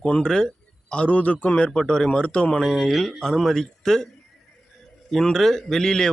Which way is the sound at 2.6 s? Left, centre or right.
Centre.